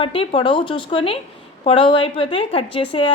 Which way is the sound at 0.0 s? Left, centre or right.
Left.